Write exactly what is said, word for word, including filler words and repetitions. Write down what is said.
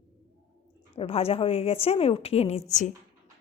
ভাজা হয়ে গেছে, আমি উঠিয়ে নিচ্ছি।